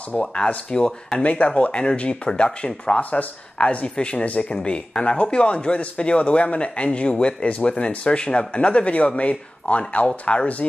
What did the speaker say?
As fuel and make that whole energy production process as efficient as it can be. And I hope you all enjoy this video. The way I'm going to end you with is with an insertion of another video I've made on L-tyrosine.